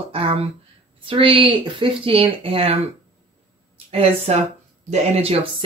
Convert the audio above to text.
3:15 is the energy of